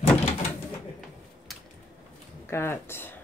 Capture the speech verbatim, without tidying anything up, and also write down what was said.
Got